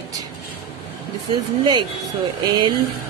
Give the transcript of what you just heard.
This is leg. So L.